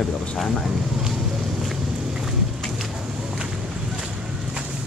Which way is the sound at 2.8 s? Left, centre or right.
Centre.